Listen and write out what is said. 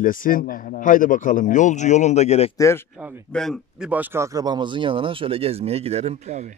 Eylesin. Allah razı Haydi bakalım, yolcu yolunda gerek der. Tabii. Ben bir başka akrabamızın yanına şöyle gezmeye giderim. Tabii.